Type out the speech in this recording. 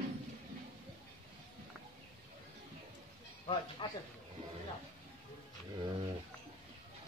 ভাই আসেন।